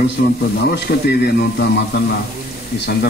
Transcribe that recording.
ಬಳಸುವಂಥದ್ದು ಅವಶ್ಯಕತೆ ಇದೆ ಅನ್ನುವಂಥ ಮಾತನ್ನು ಈ ಸಂದರ್ಭ.